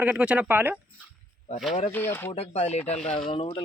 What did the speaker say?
కట్టుకొచ్చిన పాలు? వరకు ఇక పూటకు 10 లీటర్లు, 2 పూటలు.